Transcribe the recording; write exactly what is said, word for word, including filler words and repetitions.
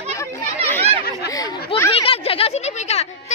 Bu Ika, jaga sini, Bu Ika.